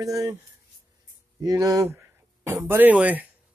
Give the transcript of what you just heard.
Everything, you know. But anyway.